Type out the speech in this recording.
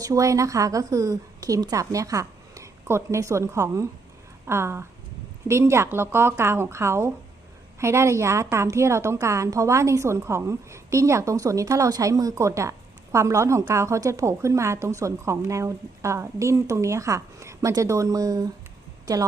ช่วยนะคะก็คือครีมจับเนี่ยค่ะ กดในส่วนของ ดิ้นหยักแล้วก็กาวของเขา ให้ได้ระยะตามที่เราต้องการ เพราะว่าในส่วนของดิ้นหยักตรงส่วนนี้ถ้าเราใช้มือกดอะความร้อนของกาวเขาจะโผล่ขึ้นมาตรงส่วนของแนว ดิ้นตรงนี้ค่ะ มันจะโดนมือ จะ